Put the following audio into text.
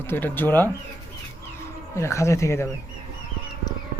তো এটা জোড়া, এটা খাঁচায় থেকে যাবে।